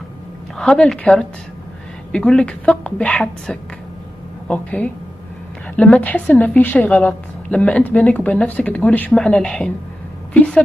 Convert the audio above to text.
هذا الكرت يقول لك ثق بحدسك، okay؟ لما تحس إن في شيء غلط، لما أنت بينك وبين نفسك تقول إيش معنى الحين، في سبب.